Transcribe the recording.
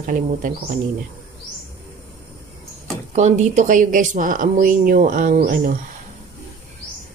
Nakalimutan ko kanina. Kung dito kayo guys, maaamoy nyo ang ano,